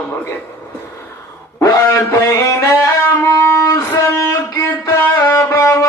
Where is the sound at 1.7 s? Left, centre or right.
Left.